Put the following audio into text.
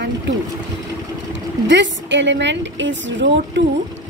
1 2. This element is row 2.